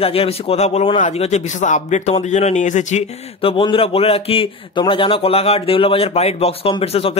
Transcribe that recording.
আজকে আর বেশি কথা বলবো না, আজকে হচ্ছে বিশেষ আপডেট তোমাদের জন্য নিয়ে এসেছি। তো বন্ধুরা বলে রাখি, তোমরা জানো কোলাঘাট দেউলা বাজার pride box competition সব।